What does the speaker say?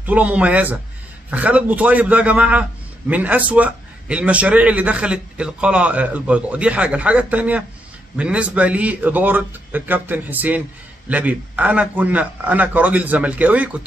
بطوله مميزة. فخالد بوطيب ده يا جماعة من اسوأ المشاريع اللي دخلت القلعة البيضاء. دي حاجة. الحاجة الثانية بالنسبة لإدارة الكابتن حسين لبيب، أنا كراجل زملكاوي كنت.